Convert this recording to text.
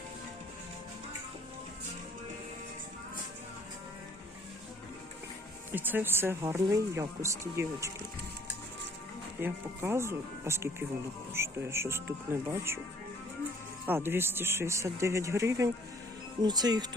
І це все гарної якості, дівчатки. Я показую, а скільки воно коштує, щось тут не бачу. А, 269 гривень. Ну, це їх.